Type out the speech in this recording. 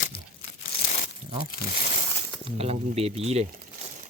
เอา กำลังเป็นเบบีเลย